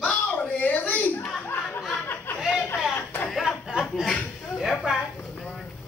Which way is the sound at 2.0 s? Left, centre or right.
Left.